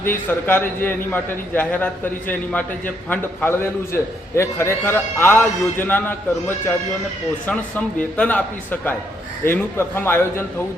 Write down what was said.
સરકારે જે એની માટેની જાહેરાત કરી છે, એની માટે જે ફંડ ફાળવેલું છે, એ ખરેખર આ યોજનાના કર્મચારીઓને પોષણક્ષમ વેતન આપી શકાય એનું પ્રથમ આયોજન થવું.